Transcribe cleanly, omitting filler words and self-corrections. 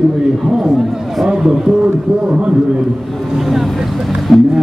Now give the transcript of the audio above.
Home of the Ford 400.